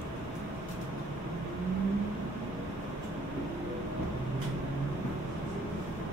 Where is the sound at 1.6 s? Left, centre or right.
Right.